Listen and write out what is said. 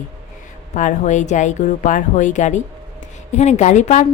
পার হয়ে যাই গরু, পার হয়ে গাড়ি। এখানে গাড়ি পার।